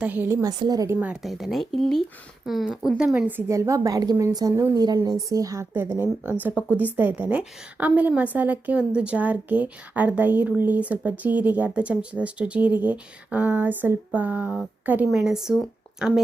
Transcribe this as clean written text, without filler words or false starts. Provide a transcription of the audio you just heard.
ಹೇಳಿ ಮಸಾಲೆ ರೆಡಿ ಮಾಡ್ತಾ ಇದ್ದೇನೆ. ಇಲ್ಲಿ ಉದ್ದ ಮೆಣಸಿದೆಯಲ್ವ, ಬ್ಯಾಡಗಿ ಮೆಣಸನ್ನು ನೀರಲ್ಲಿ ನೆನೆಸಿ ಹಾಕ್ತಾ ಇದ್ದೇನೆ, ಒಂದು ಸ್ವಲ್ಪ ಕುದಿಸ್ತಾ ಇದ್ದೇನೆ. ಆಮೇಲೆ ಮಸಾಲಕ್ಕೆ ಒಂದು ಜಾರ್ಗೆ ಅರ್ಧ ಈರುಳ್ಳಿ, ಸ್ವಲ್ಪ ಜೀರಿಗೆ, ಅರ್ಧ ಚಮಚದಷ್ಟು ಜೀರಿಗೆ, ಸ್ವಲ್ಪ ಕರಿಮೆಣಸು, ಆಮೇಲೆ.